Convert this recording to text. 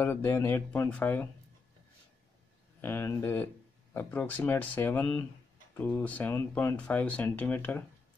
Than 8.5 and approximate 7 to 7.5 centimeter.